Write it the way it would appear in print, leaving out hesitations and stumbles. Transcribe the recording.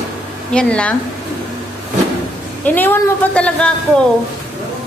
Yan lang. Iniwan mo pa talaga ako.